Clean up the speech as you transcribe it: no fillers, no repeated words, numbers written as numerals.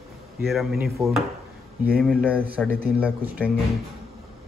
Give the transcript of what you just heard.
ये रहा mini Ford, यही मिल रहा है 3.5 लाख कुछ टेंगे में।